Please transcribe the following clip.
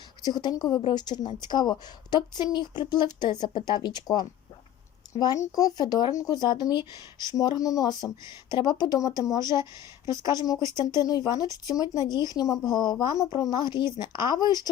Хутенько вибрав з човна. Цікаво, хто б це міг припливти? Запитав Вітько. Ванько Федоренко у задумі шморгнув носом. Треба подумати, може, розкажемо Костянтину Івановичу. Цю мить над їхніми головами пролунав грізне: А ви що?